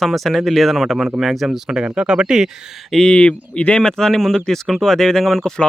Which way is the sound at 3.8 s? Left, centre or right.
Centre.